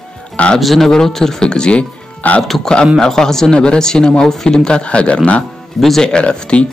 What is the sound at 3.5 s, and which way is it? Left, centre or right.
Speech, left.